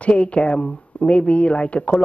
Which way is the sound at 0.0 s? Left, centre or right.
Left.